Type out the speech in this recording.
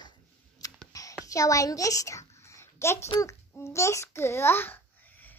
So I'm just getting this glue.